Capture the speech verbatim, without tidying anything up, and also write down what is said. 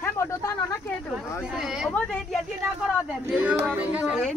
He mũndũ ũtanona kĩndũ ũmũthĩ ndiathiĩ na ngoro theru.